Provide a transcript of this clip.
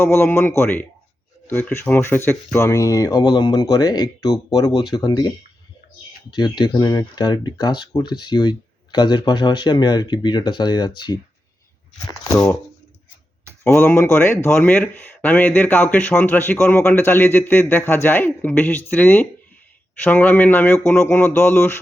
অবলম্বন করে। তো একটু সমস্যা হচ্ছে, একটু আমি অবলম্বন করে একটু পরে বলছি ওখান থেকে। যেহেতু এখানে আমি একটা আরেকটি কাজ করতেছি, ওই কাজের পাশাপাশি আমি আর কি ভিডিওটা চালিয়ে যাচ্ছি। তো অবলম্বন করে ধর্মের নামে এদের কাউকে সন্ত্রাসী কর্মকাণ্ডে চালিয়ে যেতে দেখা যায়। বিশেষ শ্রেণী সংগ্রামের নামেও কোনো কোনো দল ও।